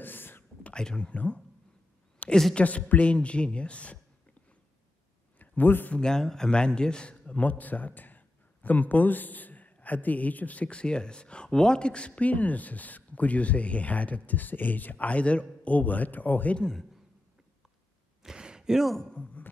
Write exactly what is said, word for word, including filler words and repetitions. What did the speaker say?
I don't know. Is it just plain genius? Wolfgang Amadeus Mozart composed at the age of six years. What experiences could you say he had at this age, either overt or hidden? You know,